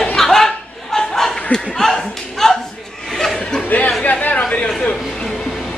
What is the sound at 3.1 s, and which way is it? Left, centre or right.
Chuckle, centre.